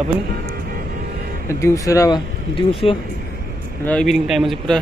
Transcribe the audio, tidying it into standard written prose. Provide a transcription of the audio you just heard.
पनि दिउँसो र इभिनिङ टाइममा चाहिँ पुरा।